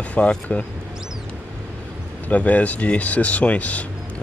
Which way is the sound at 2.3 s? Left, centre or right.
Left.